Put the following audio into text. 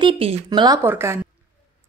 TV melaporkan.